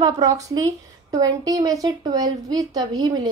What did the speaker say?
अप्रॉक्सली 20 में से 12 भी तभी मिलेंगे।